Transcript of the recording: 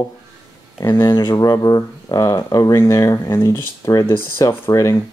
And then there's a rubber O-ring there, and then you just thread this self-threading.